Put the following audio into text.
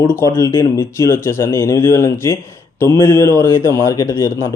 మూడు క్వాలిటీ మిర్చీలు వచ్చేసండి 8,000 నుంచి 9,000 వరకు అయితే మార్కెట్ అయితే జరుగుతుంది.